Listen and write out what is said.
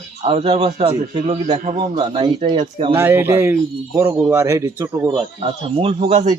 আরো 4-5টা আছে, সেগুলো কি দেখাবো আমরা না এটাই আজকে না, এটাই বড় গরু আর হেডি ছোট গরু আছে। আচ্ছা, মূল ফোকাস।